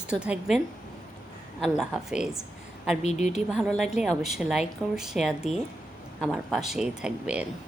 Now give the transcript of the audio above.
সুস্থ থাকবেন। আল্লাহ হাফেজ। আর ভিডিওটি ভালো লাগলে অবশ্যই like, comment, share দিয়ে আমার পাশেই থাকবেন।